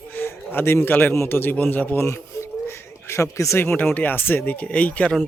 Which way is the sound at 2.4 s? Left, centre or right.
Left.